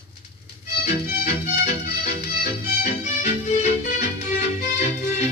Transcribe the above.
(no speech)